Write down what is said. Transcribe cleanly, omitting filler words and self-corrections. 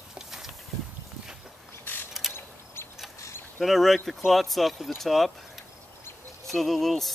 Then I rake the clots off of the top so the little